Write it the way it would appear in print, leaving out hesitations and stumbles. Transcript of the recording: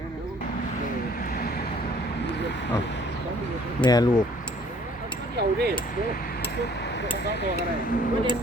อ้าว แม่ลูก เดียวดิ สองตัวก็ได้